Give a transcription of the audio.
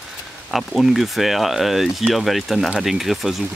Ab ungefähr hier werde ich dann nachher den Griff versuchen